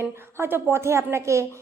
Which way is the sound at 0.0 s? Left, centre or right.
Right.